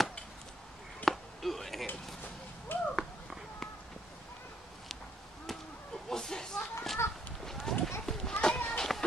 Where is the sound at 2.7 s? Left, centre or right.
Left.